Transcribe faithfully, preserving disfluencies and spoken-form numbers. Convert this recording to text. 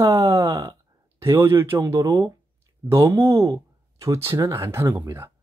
되어질 정도로 너무 좋지는 않다는 겁니다.